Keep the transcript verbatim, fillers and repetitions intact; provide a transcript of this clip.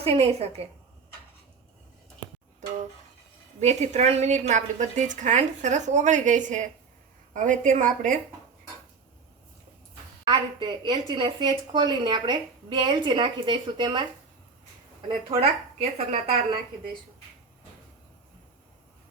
નહીં શકે. તો બેથી ત્રણ મિનિટમાં આપણી બધી જ ખાંડ સરસ ઓગળી ગઈ છે. હવે તેમાં આપણે આ રીતે એલચીને સેજ ખોલીને આપણે બે એલચી નાખી દઈશું તેમાં અને થોડાક કેસરના તાર નાખી દઈશું.